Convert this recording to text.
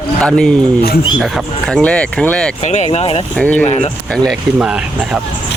ตานีนะครับ ครั้งแรกครั้งแรก ครั้งแรกเนาะนะ เออ ที่มาเนาะ ครั้งแรกที่มานะครับ